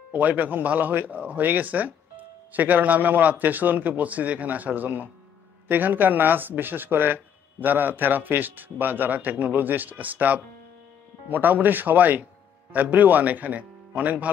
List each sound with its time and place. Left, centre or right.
0.1 s speech: right